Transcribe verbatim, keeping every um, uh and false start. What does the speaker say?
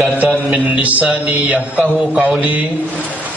Min lisani yafqahu qawli.